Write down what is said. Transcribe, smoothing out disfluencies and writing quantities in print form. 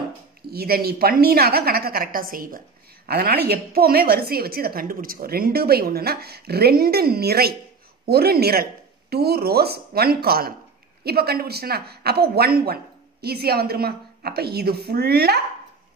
இதை நீ பண்ணினாதான் கணக்கை கரெக்டாக செய்வ. அதனால எப்போவுமே வரிசையை வச்சு இதை கண்டுபிடிச்சிக்கோ. 2 பை 1னா 2 நிறை ஒரு நிரல், 2 ரோஸ் 1 காலம். இப்போ கண்டுபிடிச்சிட்டேன்னா அப்போ 1 1 ஈஸியாக வந்துருமா? அப்போ இது ஃபுல்லாக.